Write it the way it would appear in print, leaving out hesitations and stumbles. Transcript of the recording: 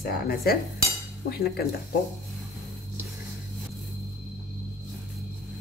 ساعة مازال وحنا كندعقو.